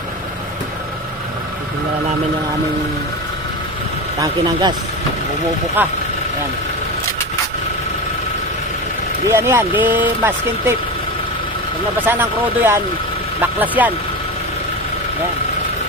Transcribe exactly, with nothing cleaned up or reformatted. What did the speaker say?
Titingnan na namin yung aming tangki ng gas. Bumubuka. Ayan. Di ano yan, di masking tape. Pag nabasa ng krudo yan, baklas yan. Ayan.